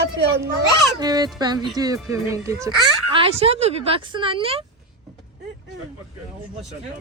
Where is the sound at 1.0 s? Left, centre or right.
Centre.